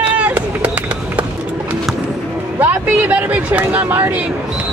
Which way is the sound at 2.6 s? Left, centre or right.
Right.